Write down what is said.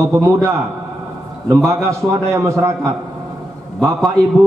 Pemuda, lembaga swadaya masyarakat, Bapak Ibu.